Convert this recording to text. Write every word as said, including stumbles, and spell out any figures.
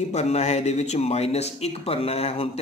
بھرنا ہے ایہدے وچ؟ مائنس اک بھرنا ہے۔ ہن۔